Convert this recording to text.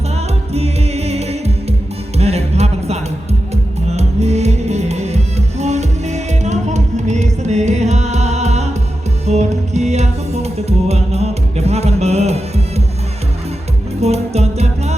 สักที แม่เด็กภาพมันสั่น พี่ คนนี้น้องคงมีเสน่หา คนเคียงก็คงจะกลัวน้องเดี๋ยวภาพมันเบลอร์ คนจรจะพลา